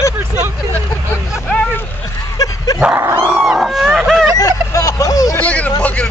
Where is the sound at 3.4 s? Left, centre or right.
Centre.